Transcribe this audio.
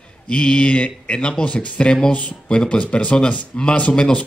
Y en ambos extremos, bueno, pues personas más o menos.